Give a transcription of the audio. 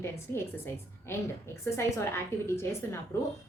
Intensity exercise. And exercise or activity చేస్తున్నప్పుడు.